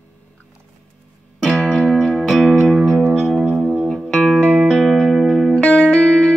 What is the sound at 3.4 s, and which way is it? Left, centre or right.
Music, centre.